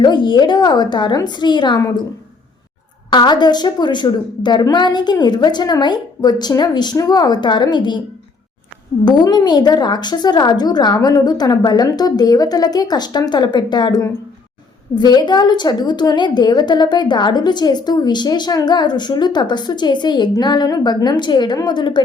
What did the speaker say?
ఏడవ అవతారం శ్రీరాముడు. ఆదర్శ పురుషుడు, ధర్మానికి నిర్వచనమై వచ్చిన విష్ణువు అవతారం ఇది. భూమి మీద రాక్షసరాజు రావణుడు తన బలంతో దేవతలకే కష్టం తలపెట్టాడు. వేదాలు చదువుతూనే దేవతలపై దాడులు చేస్తూ విశేషంగా ఋషులు తపస్సు చేసే యజ్ఞాలను భగ్నం చేయడం మొదలుపెట్టాడు.